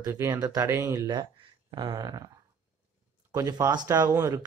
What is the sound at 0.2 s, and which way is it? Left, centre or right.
Speech, right.